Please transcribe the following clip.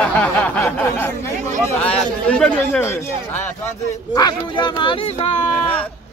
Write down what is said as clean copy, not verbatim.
Imbeni wenyewe. Haya, tuanze. Hatujamaliza.